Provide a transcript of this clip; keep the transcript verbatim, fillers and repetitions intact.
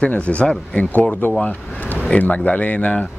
En el Cesar, en Córdoba, en Magdalena.